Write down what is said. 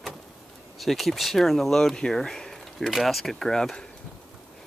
So you keep sharing the load here for your basket grab.